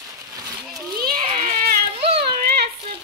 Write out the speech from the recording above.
Yeah, more recipes.